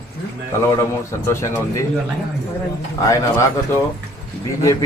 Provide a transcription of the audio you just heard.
కలవడము సంతోషంగా ఉంది. ఆయన రాకతో బీజేపీ.